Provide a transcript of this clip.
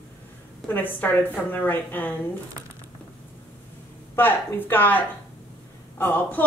Then I started from the right end. But we've got, oh, I'll pull